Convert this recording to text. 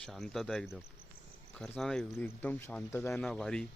शांतता एकदम. खरं ना, एवढी एकदम शांतता आहे ना, भारी.